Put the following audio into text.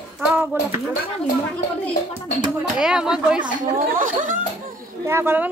অঁ, ব'লক। এয়া মই গৈছোঁ। এয়া অকণ অকণ।